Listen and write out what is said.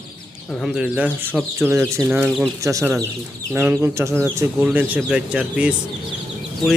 আলহামদুলিল্লাহ, সব চলে যাচ্ছে নারায়ণগঞ্জ চাষারা। নারায়ণগঞ্জ চাষা যাচ্ছে golden Sebright 4 piece.